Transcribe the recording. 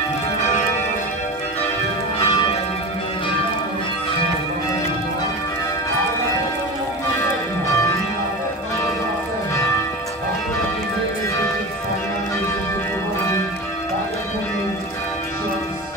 (no speech)